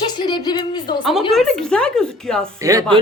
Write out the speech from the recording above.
Keşke leblebimiz de olsa. Ama böyle güzel gözüküyor aslında. Evet bak.